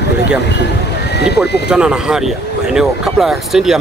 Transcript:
Kuelekea mjini, ndipo walipokutana na Harrier maeneo kabla ya stendi ya.